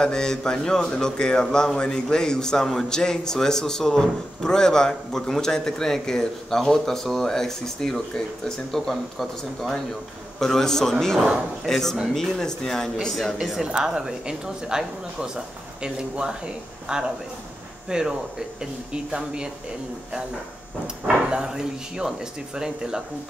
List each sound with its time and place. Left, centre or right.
0.0 s a man's voice: centre
13.1 s a woman's voice: centre
21.3 s a woman's voice: centre